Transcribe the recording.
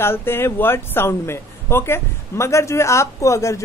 निकालते हैं word sound में। ओके, मगर जो है आपको अगर जो